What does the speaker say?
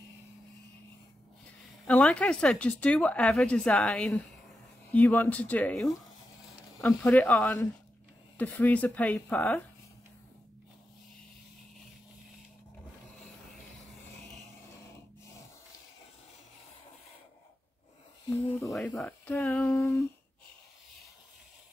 And like I said, just do whatever design you want to do and put it on the freezer paper. All the way back down.